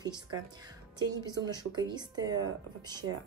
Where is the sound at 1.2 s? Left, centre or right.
Centre.